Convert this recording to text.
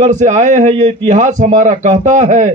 से आए हैं, ये इतिहास हमारा कहता है।